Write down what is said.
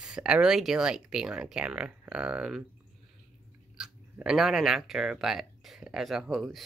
I really do like being on camera. I'm not an actor, but as a host.